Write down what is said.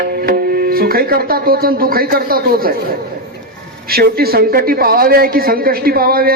सुखही करता तोच आणि दुःखही करता तोच आहे. शेवटी संकटी पावावे आहे की संकष्टी पावावे?